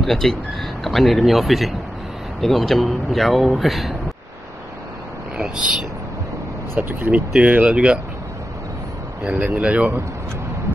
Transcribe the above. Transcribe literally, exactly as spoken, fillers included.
Tengah cek kat mana dia punya office ni. Tengok macam jauh. Ah, shit. Satu kilometer lah juga. Jalan je lah jauh.